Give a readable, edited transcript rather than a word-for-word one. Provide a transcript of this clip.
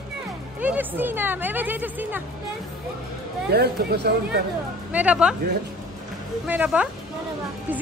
Elif Sinem. Evet Elif Sinem. Gel tokaşalım bir tane. Merhaba. Gel. Merhaba. Merhaba.